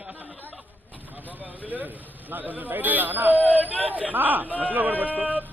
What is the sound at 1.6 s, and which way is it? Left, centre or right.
Speech, right.